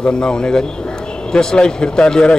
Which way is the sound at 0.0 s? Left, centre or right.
Centre.